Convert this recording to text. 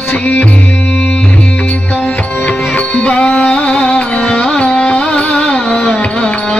Sita.